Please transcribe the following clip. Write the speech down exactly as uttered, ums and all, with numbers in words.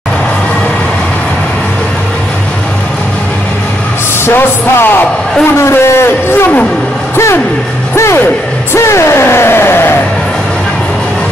쇼스탑 오늘의 영웅 김희재.